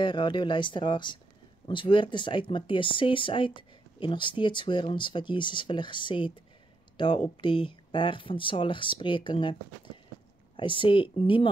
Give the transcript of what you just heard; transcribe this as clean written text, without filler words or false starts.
Radioluisteraars, ons woord is uit Matteus 6 uit en nog steeds hoor ons wat Jesus vir hulle gesê het daar op die berg van saligsprekinge. Hy sê niemand